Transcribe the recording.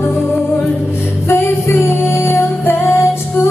Vei fi în veci.